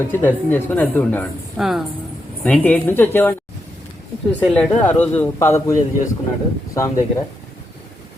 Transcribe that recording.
వచ్చి దర్శనం చేసుకుని వెళ్తూ ఉండేవాడిని. 98 నుంచి వచ్చేవాడిని. చూసి వెళ్ళాడు. ఆ రోజు పాద పూజ అది చేసుకున్నాడు స్వామి దగ్గర.